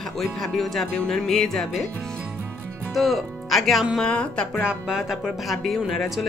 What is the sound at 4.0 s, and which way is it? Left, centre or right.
Speech, centre.